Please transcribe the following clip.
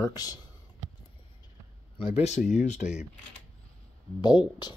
Works. And I basically used a bolt.